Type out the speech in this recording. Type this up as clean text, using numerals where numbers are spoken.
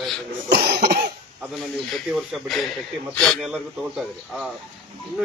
ಸಂಘಗಳಿಗೆ ಅದನ್ನು ನೀವು ಪ್ರತಿ ವರ್ಷ ಬಡ್ಡಿಯನ್ನು ಕಟ್ಟಿ ಮತ್ತೆ ಅದನ್ನ ಎಲ್ಲರಿಗೂ ತಗೊಳ್ತಾ ಇದ್ದೀರಿ. ಇನ್ನೂ.